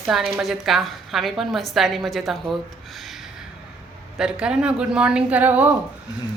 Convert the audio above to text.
मस्त आणि मजेत का? आम्ही पण मस्त आणि मजेत आहोत. तर करा ना, गुड मॉर्निंग करा हो.